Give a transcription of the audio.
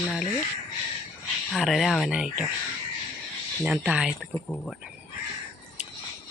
എന്നാൽ 6:30 ആവാനായിട്ടോ. ഞാൻ താഴത്തേക്ക് പോവുകയാണ്.